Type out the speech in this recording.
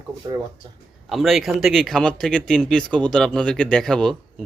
কবুতরের বাচ্চা। আমরা এখান থেকে খামার থেকে 3 পিস কবুতর আপনাদেরকে দেখাবো।